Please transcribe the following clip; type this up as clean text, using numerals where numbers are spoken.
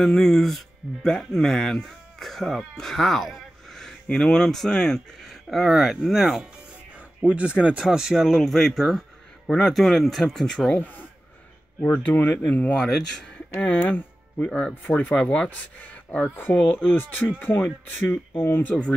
The news, Batman Kapow. You know what I'm saying? All right, now we're just gonna toss you out a little vapor. We're not doing it in temp control. We're doing it in wattage, and we are at 45 watts. Our coil is 2.2 ohms of